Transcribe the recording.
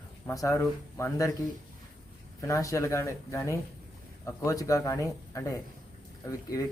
మా సారు మా అందరికీ ఫినాన్షియల్గా కానీ కోచ్గా కానీ అంటే.